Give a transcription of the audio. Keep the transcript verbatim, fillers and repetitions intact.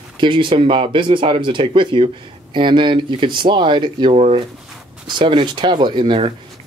Gives you some uh, business items to take with you, and then you could slide your seven inch tablet in there.